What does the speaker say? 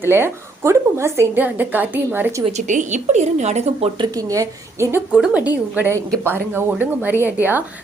குடும்பமா சேர்ந்து அந்த கார்த்தியை மறைச்சு வச்சுட்டு இப்படி ஒரு நாடகம் போட்டிருக்கீங்க. என்ன குடும்படி உங்களோட. இங்க பாருங்க, ஒழுங்கு மரியாதையா.